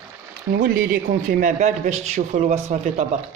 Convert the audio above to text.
نولي لكم فيما بعد باش تشوفوا الوصفة في طبق.